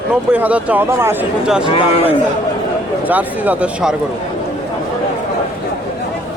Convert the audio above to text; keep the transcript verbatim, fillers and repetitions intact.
নব্বই হাজার চাওয়া দাম, আশি পঁচাশি দাম পাইছে। জার্সি জাতের ষাঁড় গরু।